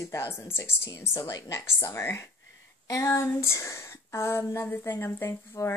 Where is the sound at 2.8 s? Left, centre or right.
Left.